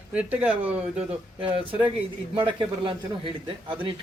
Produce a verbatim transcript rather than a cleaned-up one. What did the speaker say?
ನೆಟ್ಟಿಗೆ ಇದು ಇದು, ಆ, ಸರಿಯಾಗಿ ಇದು ಮಾಡೋಕ್ಕೆ ಬರಲ್ಲ ಅಂತೇನೋ ಹೇಳಿದ್ದೆ. ಅದನ್ನ.